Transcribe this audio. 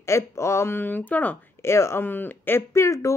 କ'ଣ appeal to.